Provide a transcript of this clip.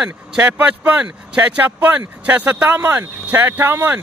655, 656, 657, 658।